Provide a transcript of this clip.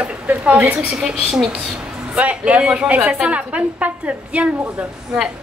Des trucs sucrés chimiques. Ouais, là, franchement, et ça sent la bonne pâte bien lourde. Ouais.